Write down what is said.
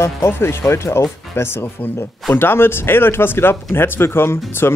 Hoffe ich heute auf bessere Funde. Und damit, hey Leute, was geht ab und herzlich willkommen zu einem